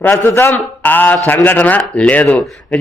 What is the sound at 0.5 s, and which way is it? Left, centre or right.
Speech, left.